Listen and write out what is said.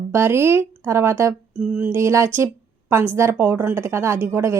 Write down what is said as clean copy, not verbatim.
కొబ్బరి, తర్వాత ఇలాచి పంచదార పౌడర్ ఉంటుంది కదా, అది కూడా.